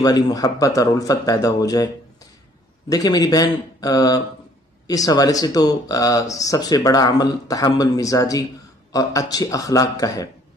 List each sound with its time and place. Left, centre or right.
0.0 s speech: centre
2.9 s speech: centre